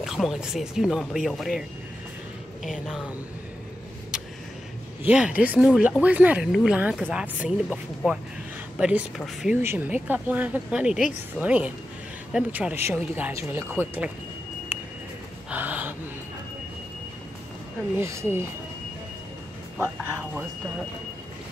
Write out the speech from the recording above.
Come on, sis. You know I'm gonna be over there. And yeah, this new line, well, it's not a new line because I've seen it before, but it's Profusion makeup line, honey, they slaying. Let me try to show you guys really quickly. Let me see. What hour is that?